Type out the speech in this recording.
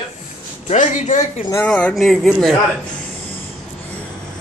Drakey, Drakey, now I need to get me. Got it.